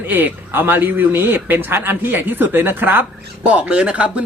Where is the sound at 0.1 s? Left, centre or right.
Right.